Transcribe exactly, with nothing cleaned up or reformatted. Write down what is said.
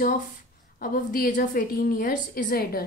Of above the age of eighteen years is adult.